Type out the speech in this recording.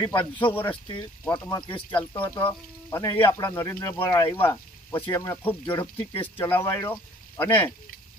500 વર્ષથી કોર્ટમાં કેસ ચાલતો હતો અને એ આપણા નરેન્દ્રભાઈ આવ્યા પછી એમણે ખૂબ ઝડપથી કેસ ચલાવાયો અને.